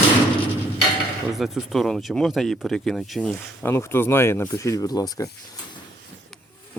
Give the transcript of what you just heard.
Ось на цю сторону, чи можна її перекинути, чи ні? А ну, хто знає, напишіть, будь ласка.